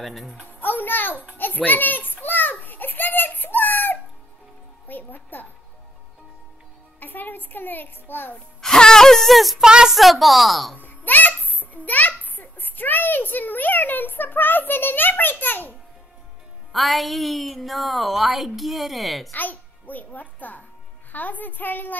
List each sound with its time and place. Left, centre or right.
0.0 s a woman's voice: centre
0.5 s music: left
1.4 s a child's voice: left
2.2 s a sound: left
4.8 s a child's voice: left
7.0 s a child's voice: left
8.5 s speech: centre
9.7 s a woman's voice: centre
9.9 s a woman's voice: centre
10.8 s a child's voice: left
16.7 s a woman's voice: centre
19.3 s a child's voice: left